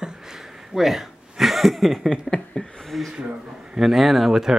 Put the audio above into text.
Well, we struggle. And Anna with her.